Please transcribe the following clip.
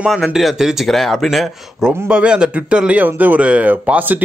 நன்றி நான் தெரிவிச்சுக்கிறேன் அப்படின்னு ரொம்பவே அந்த ட்விட்டர்லேயே வந்து ஒரு பாசிட்டிவ்.